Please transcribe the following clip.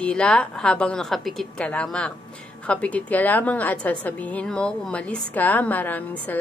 Dila habang nakapikit ka lamang. Nakapikit ka lamang at sasabihin mo, "Umalis ka, maraming salamat."